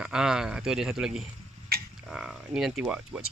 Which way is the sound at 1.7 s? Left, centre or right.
Right.